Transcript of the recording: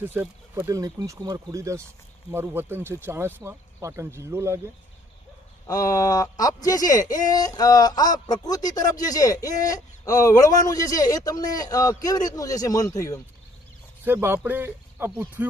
સાહેબ, પટેલ નિકુંજ કુમાર ખોડીદાસ, મારું વતન છે ચાણસ્મા, પાટણ જિલ્લો લાગે. આપ જે છે એ આ પ્રકૃતિ તરફ જે છે એ વળવાનું જે છે એ તમને કેવી રીતનું જે છે મન થયું એમ? સાહેબ, આપણે આ પૃથ્વી